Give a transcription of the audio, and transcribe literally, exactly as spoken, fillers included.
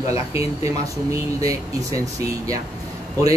A la gente más humilde y sencilla. Por